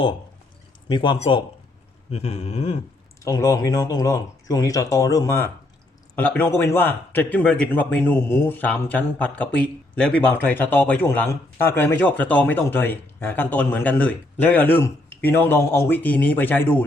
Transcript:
มีความกรอบ ต้องลองพี่น้องต้องลอง ช่วงนี้สตอเริ่มมา เอาละพี่น้องก็เป็นว่าเสร็จสิ้นภารกิจสำหรับเมนูหมูสามชั้นผัดกะปิ แล้วพี่บ่าวใส่สตอไปช่วงหลัง ถ้าใครไม่ชอบสตอไม่ต้องใส่ขั้นตอนเหมือนกันเลย แล้วอย่าลืมพี่น้องลองเอาวิธีนี้ไปใช้ดู